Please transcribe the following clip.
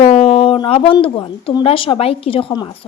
ও বন্ধুগণ, তোমরা সবাই কীরকম আছো?